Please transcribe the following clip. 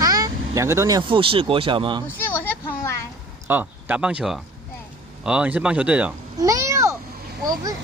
啊？两个都念富士国小吗？不是，我是蓬莱。哦，打棒球啊？对。哦，你是棒球队的。没有，我不。